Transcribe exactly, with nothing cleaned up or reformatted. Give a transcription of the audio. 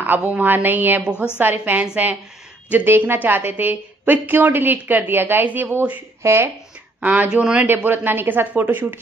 अब वो वहाँ नहीं है। बहुत सारे फैंस हैं जो देखना चाहते थे, भाई क्यों डिलीट कर दिया। गाइज ये वो है जो उन्होंने डेब्बू रत्नानी के साथ फोटोशूट।